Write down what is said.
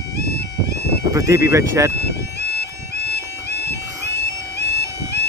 With a DB red shed.